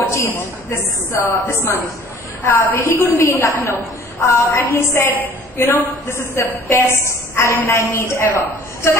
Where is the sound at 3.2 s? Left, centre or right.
Left.